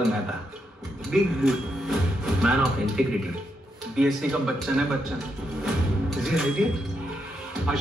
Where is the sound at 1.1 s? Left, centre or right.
Centre.